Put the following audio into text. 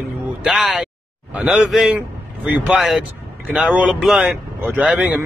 You will die. Another thing for you potheads, you cannot roll a blunt while driving.